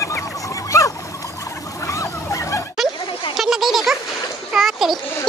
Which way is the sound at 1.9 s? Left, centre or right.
Left.